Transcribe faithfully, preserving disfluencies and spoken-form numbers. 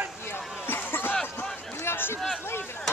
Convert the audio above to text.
Yeah, yeah. Well, she was leaving.